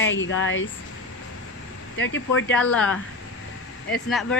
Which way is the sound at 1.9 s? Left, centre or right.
Left.